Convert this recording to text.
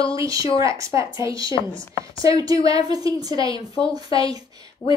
Release your expectations. So do everything today in full faith, with